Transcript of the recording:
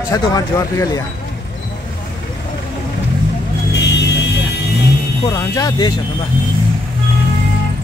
ཇ་འཐུང་ག་འགྲོ་བ་ཕ་གི་ལ་ཡ། ཁོ་རང་ཅག་བསྡད་ཤག་ད་ལྟ།